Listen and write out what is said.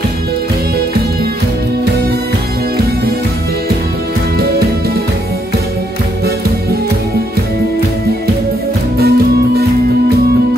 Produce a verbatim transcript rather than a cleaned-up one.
(no speech)